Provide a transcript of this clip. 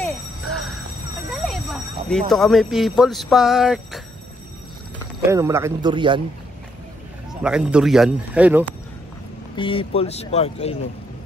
Dito kami, People's Park. Ayun, malaking durian. Malaking durian. Ayun, oh. People's Park. Ayun, oh.